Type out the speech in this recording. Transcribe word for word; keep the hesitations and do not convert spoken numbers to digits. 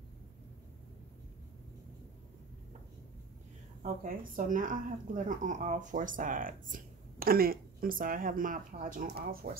Okay, so now I have glitter on all four sides. I mean, I'm sorry, I have Mod Podge on all four